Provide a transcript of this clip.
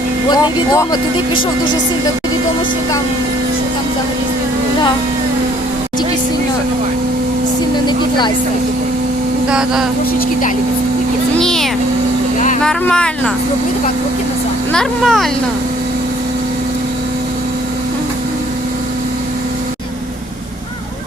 Бо невідомо, туди пішов дуже сильно, невідомо, що там взагалі з людьми. Да. Тільки сильно, сильно не підлазь туди. Да. Трошечки далі відступи. Ні. Да. Нормально. Зроби два кроки назад. Нормально.